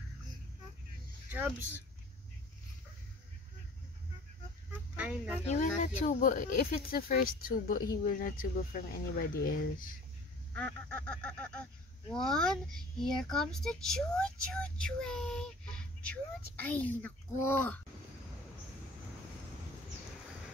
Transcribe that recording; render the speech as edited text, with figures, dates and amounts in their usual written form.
Jobs. I no, He will not subo. If it's the first subo, he will not subo from anybody else. One, here comes the choo-choo train. Choo. Ay, nako.